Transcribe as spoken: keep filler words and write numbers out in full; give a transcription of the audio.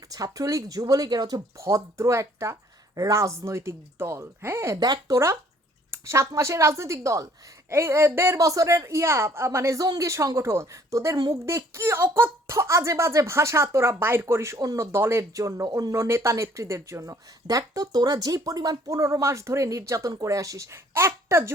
ছাত্রলীগ, যুবলীগ, এরা হচ্ছে ভদ্র একটা রাজনৈতিক দল। হ্যাঁ, দেখ তোরা সাত মাসের রাজনৈতিক দল, এই দেড় বছরের ইয়া মানে জঙ্গি সংগঠন, তোদের মুখ দিয়ে কি অকথ্য আজে বাজে ভাষা তোরা বাইর করিস অন্য দলের জন্য, অন্য নেতা নেত্রীদের জন্য। দেখ তো তোরা যেই পরিমাণ পনেরো মাস ধরে নির্যাতন করে আসিস, একটা।